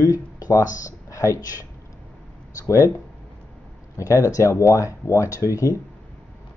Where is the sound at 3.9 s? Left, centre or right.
Left.